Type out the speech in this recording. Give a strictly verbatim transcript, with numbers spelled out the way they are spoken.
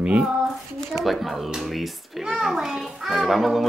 Me, it's like my least favorite thing to do. Like if I'm alone.